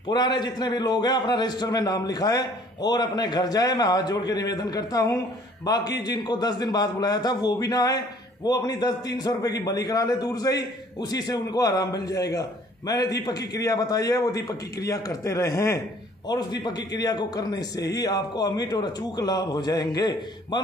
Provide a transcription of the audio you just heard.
पुराने जितने भी लोग हैं अपना रजिस्टर में नाम लिखाए और अपने घर जाए। मैं हाथ जोड़ के निवेदन करता हूँ। बाकी जिनको 10 दिन बाद बुलाया था वो भी ना आए, वो अपनी 300 रुपये की बलि करा ले दूर से ही, उसी से उनको आराम मिल जाएगा। मैंने दीपक की क्रिया बताई है, वो दीपक की क्रिया करते रहे और उस दीपक की क्रिया को करने से ही आपको अमिट और अचूक लाभ हो जाएंगे।